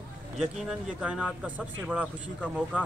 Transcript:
यकीनन ये कायनात का सबसे बड़ा खुशी का मौका।